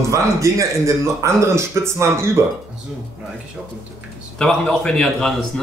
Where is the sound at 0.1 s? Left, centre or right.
Right.